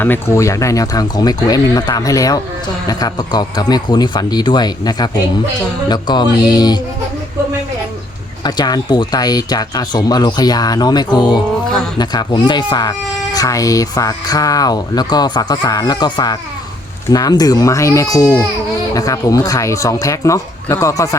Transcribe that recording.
แม่ครูอยากได้แนวทางของแม่ครูแอดมินมาตามให้แล้วนะครับประกอบกับแม่ครูนี่ฝันดีด้วยนะครับผมแล้วก็มี อาจารย์ปู่ไตจากอาสมอโลคยาเนาะแม่ครู ค่ะ นะครับผมได้ฝากไข่ฝากข้าว แล้วก็ฝากข้าวสารแล้วก็ฝาก น้ำดื่มมาให้แม่ครูนะครับผมไข่2แพ็คเนาะแล้วก็ข้าวสาร